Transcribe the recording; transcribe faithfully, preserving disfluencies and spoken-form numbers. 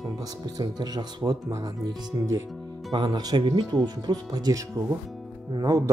Басып қойсаңыздар, жақсы болады маған негізінде. Маған ақша бермейді ол үшін, просто поддержка ғой мынау.